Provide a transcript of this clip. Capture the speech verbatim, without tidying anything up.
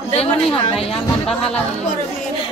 যেমনই হোক ভাইয়া, মনটা ভালো।